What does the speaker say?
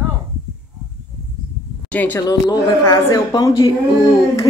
Gente, a Lolo vai fazer o pão de... O